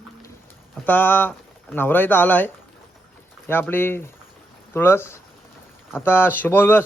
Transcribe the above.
आता नवरा इथं आला आहे. हे आपली तुळस. आता शुभविवाह.